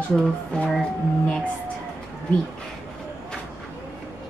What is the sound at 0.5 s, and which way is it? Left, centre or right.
Speech, centre.